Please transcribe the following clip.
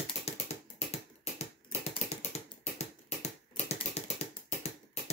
(no speech)